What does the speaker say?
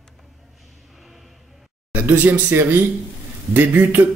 La deuxième série débute